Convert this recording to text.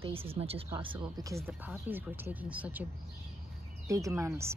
Space as much as possible because the poppies were taking such a big amount of space.